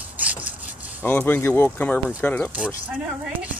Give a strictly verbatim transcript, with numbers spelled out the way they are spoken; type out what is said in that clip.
Only if we can get Will to come over and cut it up for us. I know, right?